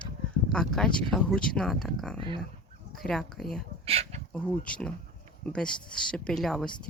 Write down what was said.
А качка гучна така, вона крякає гучно, без шепелявості.